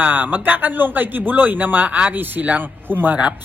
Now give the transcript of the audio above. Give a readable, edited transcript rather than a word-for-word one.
Magkakanlong kay Quiboloy na maaari silang humarap.